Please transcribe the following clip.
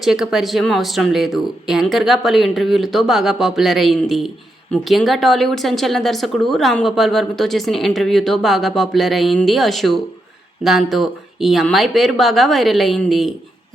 ప్రత్యేక పరిచయం అవసరం లేదు. యాంకర్గా పలు ఇంటర్వ్యూలతో బాగా పాపులర్ అయింది. ముఖ్యంగా టాలీవుడ్ సంచలన దర్శకుడు రామ్ గోపాల్ వర్మతో చేసిన ఇంటర్వ్యూతో బాగా పాపులర్ అయింది అషు. దాంతో ఈ అమ్మాయి పేరు బాగా వైరల్ అయింది.